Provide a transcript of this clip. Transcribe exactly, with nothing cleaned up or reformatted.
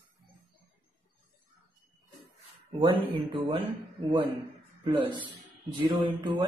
One into one one plus zero into one.